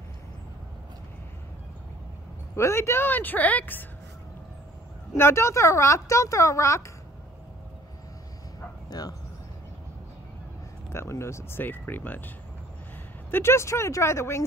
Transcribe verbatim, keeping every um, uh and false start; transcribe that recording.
What are they doing, Trix? No, don't throw a rock. Don't throw a rock. No. That one knows it's safe pretty much. They're just trying to dry the wings.